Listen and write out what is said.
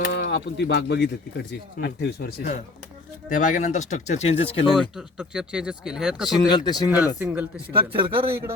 आपण ती बाग बघितली तिकडची 28 वर्षाची, त्या बागेनंतर स्ट्रक्चर चेंजेस केले नाही. स्ट्रक्चर चेंजेस केले. ह्यात कसं सिंगल ते सिंगलच. सिंगल ते सिंगल. स्ट्रक्चर कर रे इकडं.